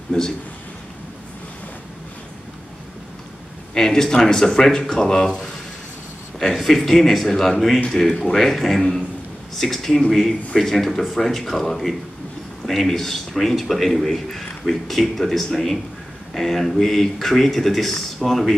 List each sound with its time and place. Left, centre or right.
3.7 s a man's voice: centre